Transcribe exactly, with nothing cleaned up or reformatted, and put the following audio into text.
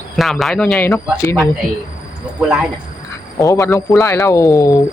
น้ำหลายเนาะใหญ่เนาะ วัด ปีนี้ วัดไอ้หลวงปู่ไล่น่ะ โอ้วัดหลวงปู่ไร่แล้ว